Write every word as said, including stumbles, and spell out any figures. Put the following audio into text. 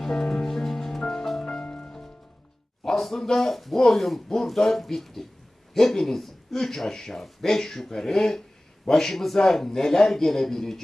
Aslında bu oyun burada bitti. Hepiniz üç aşağı beş yukarı başımıza neler gelebileceğini